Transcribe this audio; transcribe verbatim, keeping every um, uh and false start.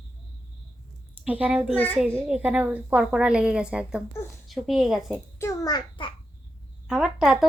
এখানেও দিয়েছে, এই যে এখানেও কড়কড়া লেগে গেছে, একদম শুকিয়ে গেছে। আমারটা তো।